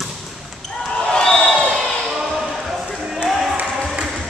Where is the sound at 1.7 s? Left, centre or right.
Centre.